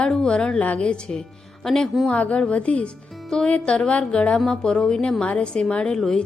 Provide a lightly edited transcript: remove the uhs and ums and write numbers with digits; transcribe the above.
વરણ લાગે છે અને હું આગળ વધીશ તો એ તરવાર ગળામાં પરોવીને મારે સીમાડે લોહી.